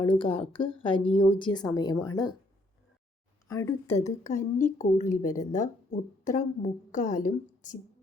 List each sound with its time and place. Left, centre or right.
0.2 s a woman's voice: left
3.5 s a woman's voice: centre
4.3 s speech: left